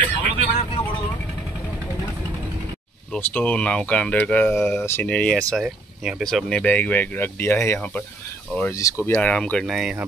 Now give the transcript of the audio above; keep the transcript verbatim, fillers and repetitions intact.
दोस्तों नाव का अंदर का सीनरी ऐसा है, यहाँ पे सबने बैग वैग रख दिया है यहाँ पर, और जिसको भी आराम करना है यहाँ।